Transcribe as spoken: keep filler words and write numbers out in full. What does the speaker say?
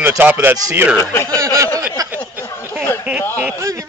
The top of that cedar.